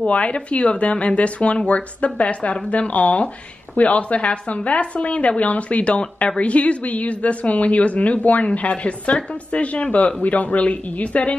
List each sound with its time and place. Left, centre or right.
0.0 s a woman's voice: left
10.2 s a woman's voice: left